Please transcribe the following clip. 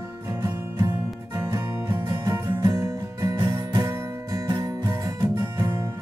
(no speech)